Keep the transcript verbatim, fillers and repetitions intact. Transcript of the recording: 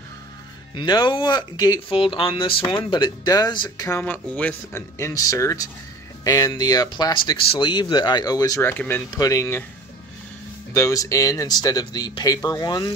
No gatefold on this one, but it does come with an insert and the uh, plastic sleeve that I always recommend putting those in instead of the paper ones.